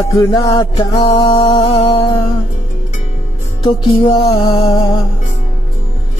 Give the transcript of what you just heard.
くなった時は。